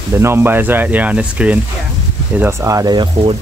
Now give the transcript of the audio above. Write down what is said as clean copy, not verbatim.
The number is right there on the screen. Yeah. You just order your food.